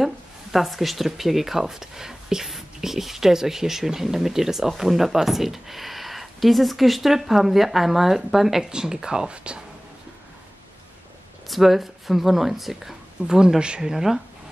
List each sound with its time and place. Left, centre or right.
0.0 s speech: centre; by 9.6 s right
11.4 s speech: centre
13.2 s speech: right
13.6 s speech: right